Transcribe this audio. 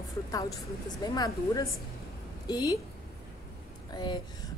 Frutal de frutas bem maduras e